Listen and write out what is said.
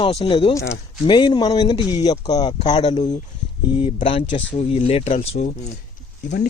అవసరం లేదు. మెయిన్ మనం ఏంటంటే ఈ యొక్క కాడలు, ఈ బ్రాంచెస్, ఈ లేటరల్స్ ఇవన్నీ.